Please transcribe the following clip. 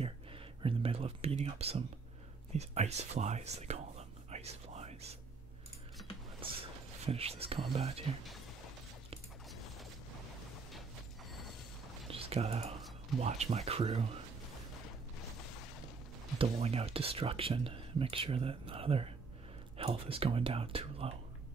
We're in the middle of beating up some these ice flies, they call them ice flies. Let's finish this combat here. Just gotta watch my crew doling out destruction, make sure that none of their health is going down too low.